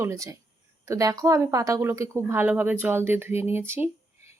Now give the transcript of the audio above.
চলে যায়। তো দেখো আমি পাতাগুলোকে খুব ভালোভাবে জল দিয়ে ধুয়ে নিয়েছি।